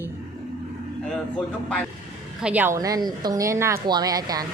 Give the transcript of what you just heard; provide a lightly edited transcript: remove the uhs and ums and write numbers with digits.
เออคนก็ไป เขย่านั่นตรงนี้น่ากลัวไหมอาจารย์?